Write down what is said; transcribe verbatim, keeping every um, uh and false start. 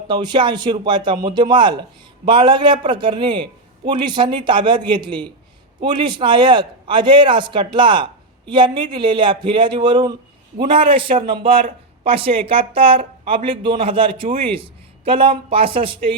नऊशे ऐंशी रुपयाचा मुद्देमाल बाळगल्याप्रकरणी पोलिसांनी ताब्यात घेतली. पोलीस नायक अजय रासकटला यांनी दिलेल्या फिर्यादीवरून गुन्हा रजिस्टर नंबर पाचशे एकाहत्तर ऑब्लिक दोन हजार चोवीस, कलम पासष्ट.